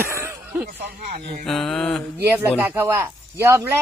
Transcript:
ก็ 25 นี่ เหยียบแล้วก็เขาว่า ยอมแล้